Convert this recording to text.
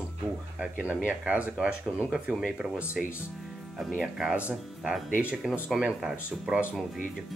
Um tour aqui na minha casa, que eu acho que eu nunca filmei para vocês a minha casa, tá? Deixa aqui nos comentários se o próximo vídeo.